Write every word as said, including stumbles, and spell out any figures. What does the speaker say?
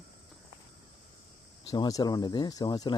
సింహాచలం అండి ఇది. సింహాచలం.